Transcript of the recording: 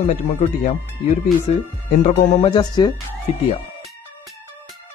ഹെൽമെറ്റുമൊക്കെ ഒട്ടിക്കാം. ഈ ഒരു piece ഇന്റർകോമുമ്മ just fit ചെയ്യാം.